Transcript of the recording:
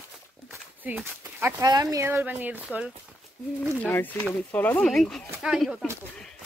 Sí, acá da miedo el venir solo. Ay, sí, yo sola no vengo. Ay, yo tampoco.